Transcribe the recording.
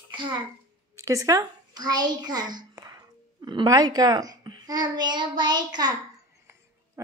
किसका? भाई का। भाई का? हाँ, मेरा भाई का।